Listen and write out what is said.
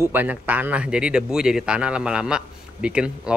Banyak tanah, jadi debu jadi tanah lama-lama bikin.